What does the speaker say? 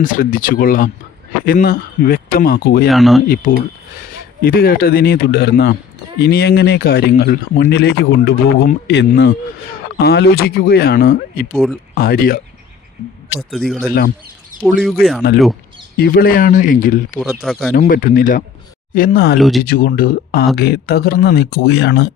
ശ്രദ്ധിച്ചുകൊള്ളാം എന്ന് വ്യക്തമാക്കുകയാണ് ഇപ്പോൾ. ഇത് കേട്ടതിനെ തുടർന്ന് ഇനിയെങ്ങനെ കാര്യങ്ങൾ മുന്നിലേക്ക് കൊണ്ടുപോകും എന്ന് ആലോചിക്കുകയാണ് ഇപ്പോൾ ആര്യ. പദ്ധതികളെല്ലാം പൊളിയുകയാണല്ലോ, ഇവളെയാണ് എങ്കിൽ പുറത്താക്കാനും പറ്റുന്നില്ല എന്ന് ആലോചിച്ചുകൊണ്ട് ആകെ തകർന്നു നിൽക്കുകയാണ്.